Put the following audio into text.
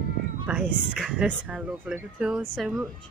Biased because I love Liverpool so much.